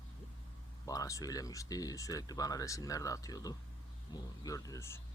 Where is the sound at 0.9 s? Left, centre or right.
Centre.